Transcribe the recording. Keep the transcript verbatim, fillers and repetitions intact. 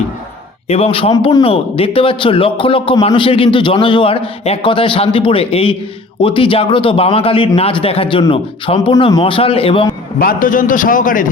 এবং সম্পূর্ণ দেখতে পাচ্ছ লক্ষ লক্ষ মানুষের কিন্তু জনজোয়ার এক কথায় শান্তিপুরে এই অতি জাগ্রত বামাকালীর নাচ দেখার জন্য। সম্পূর্ণ মশাল এবং বাদ্যযন্ত্র সহকারে।